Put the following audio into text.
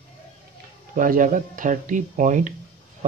तो आ जाएगा 30.5।